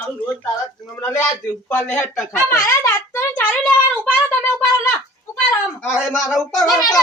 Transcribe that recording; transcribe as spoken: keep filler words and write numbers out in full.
રોજ તારા હમણાં લે આ ઉપર લે હેડ તખા. આ મારા દાંતણ ચાલુ લેવાનું. ઉપાડો તમે, ઉપાડો, લા ઉપાડો આમ. આ એ મારા ઉપર. લે.